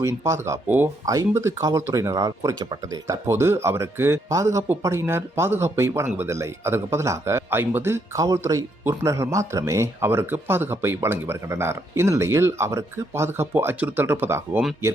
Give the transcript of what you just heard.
பாதுகாப்பு 50 காவல்துறையினரால் குறைக்கப்பட்டது. தற்போது அவருக்கு பாதுகாப்பு படையினர் பாதுகாப்பை வழங்குவதில்லை. அதற்கு பதிலாக 50 காவல்துறை உறுப்பினர்கள் மாத்திரமே அவருக்கு பாதுகாப்பை வழங்கி வருகின்றனர். இந்த நிலையில் அவருக்கு பாதுகாப்பு அச்சுறுத்தல் இருப்பதாகவும்